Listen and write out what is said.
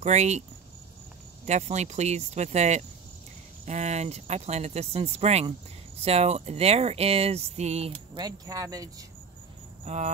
Great. Definitely pleased with it. And I planted this in spring. So there is the red cabbage.